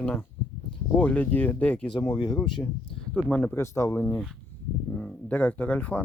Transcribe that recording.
В огляді деякі зимові груші. Тут в мене представлені директор Альфан.